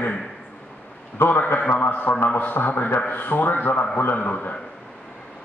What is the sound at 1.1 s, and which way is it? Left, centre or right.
A man's voice, left.